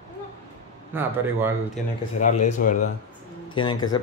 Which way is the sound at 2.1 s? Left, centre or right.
Left.